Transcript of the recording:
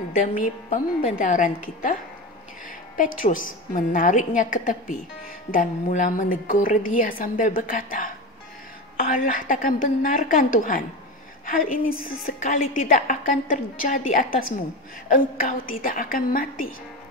Demi pembenaran kita? Petrus menariknya ke tepi dan mula menegur dia sambil berkata, "Allah takkan benarkan, Tuhan. Hal ini sesekali tidak akan terjadi atasmu. Engkau tidak akan mati."